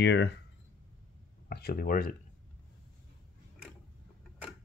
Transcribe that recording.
Here, actually, where is it?